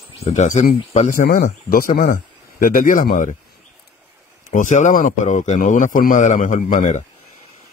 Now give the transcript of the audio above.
Desde hace un par de semanas, 2 semanas, desde el Día de las Madres. O sea, hablábamos, pero que no de una forma de la mejor manera.